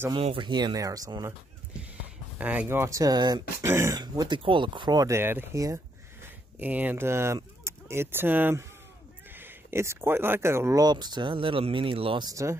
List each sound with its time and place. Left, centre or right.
0.1 s speech: right
0.7 s speech: right
2.3 s speech: right
2.8 s speech: right
3.6 s speech: right
4.0 s speech: right
4.9 s speech: right
5.2 s speech: right
6.6 s speech: right
10.8 s speech: right
12.3 s speech: right